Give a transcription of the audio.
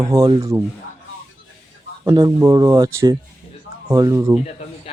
Hall room অনেক বড় আছে হল রুম।